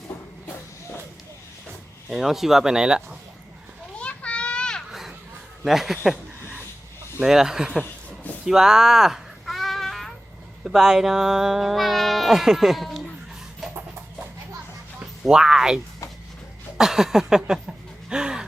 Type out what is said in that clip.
ไอ้น้องชีวาไปไหนละ นี่ค่ะ ไหน ไหนล่ะ ชีวา บ๊ายบายนะ วาย